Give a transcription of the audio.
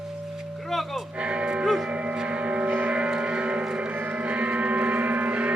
Кроком! Руш!